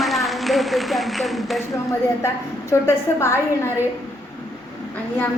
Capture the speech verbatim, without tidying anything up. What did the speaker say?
मला आनंद होतो की आमच्या वृद्धाश्रमामध्ये आता छोटंसं बाळ येणार आहे आणि आम्ही.